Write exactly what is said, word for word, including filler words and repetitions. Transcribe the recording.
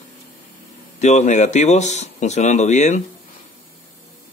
Diodos negativos funcionando bien.